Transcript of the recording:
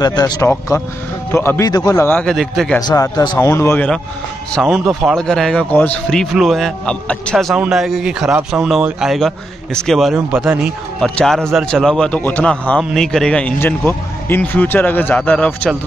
रहता है स्टॉक का। तो अभी देखो लगा के देखते कैसा आता है साउंड वगैरह। साउंड तो फाड़ कर रहेगा, cause free flow है। अब अच्छा साउंड आएगा कि ख़राब साउंड आएगा इसके बारे में पता नहीं। और 4000 चला हुआ तो उतना हार्म नहीं करेगा इंजन को। इन फ्यूचर अगर ज़्यादा रफ चलता।